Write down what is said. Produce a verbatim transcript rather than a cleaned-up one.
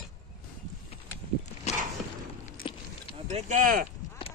देख।